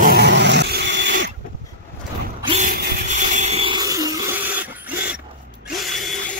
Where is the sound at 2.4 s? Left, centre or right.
Right.